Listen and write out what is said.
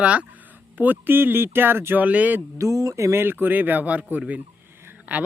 প্রতি লিটার জলে 2 ml করে ব্যবহার করবেন।